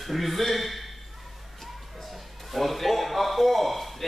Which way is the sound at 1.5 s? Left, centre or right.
Centre.